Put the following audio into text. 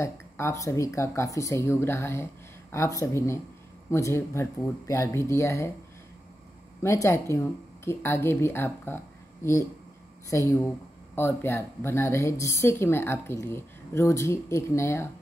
तक आप सभी का काफ़ी सहयोग रहा है। आप सभी ने मुझे भरपूर प्यार भी दिया है। मैं चाहती हूँ कि आगे भी आपका ये सहयोग और प्यार बना रहे, जिससे कि मैं आपके लिए रोज़ ही एक नया।